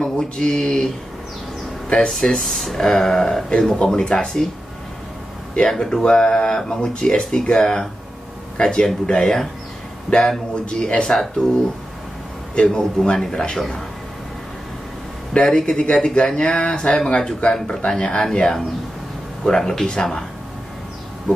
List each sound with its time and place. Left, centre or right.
0.0 s speech: centre
2.0 s speech: centre
5.6 s speech: centre
12.5 s speech: left
15.3 s speech: left